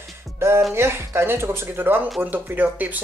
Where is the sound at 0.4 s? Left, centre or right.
Right.